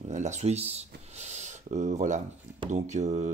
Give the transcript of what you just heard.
La Suisse, voilà. Donc.